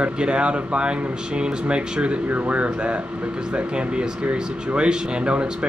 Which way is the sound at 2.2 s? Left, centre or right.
Right.